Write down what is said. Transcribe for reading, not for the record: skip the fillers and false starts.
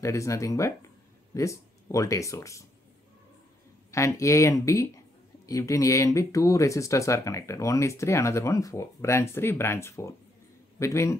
That is nothing but this voltage source. And A and B, between A and B, two resistors are connected. One is 3, another one 4. Branch 3, branch 4. Between